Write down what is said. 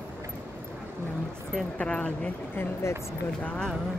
Ng Centrale and let's go down.